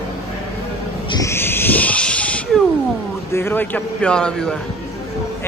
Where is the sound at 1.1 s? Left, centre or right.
Centre.